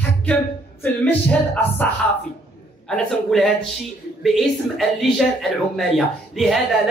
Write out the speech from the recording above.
تتحكم في المشهد الصحفي. أنا تنقول هذا الشيء باسم اللجان العماليه، لهذا.